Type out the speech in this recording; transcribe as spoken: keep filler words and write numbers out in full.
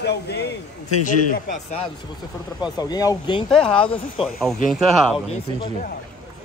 Se alguém Entendi. For ultrapassado, se você for ultrapassar alguém, alguém tá errado nessa história. Alguém tá errado, entendi. Alguém Tá errado.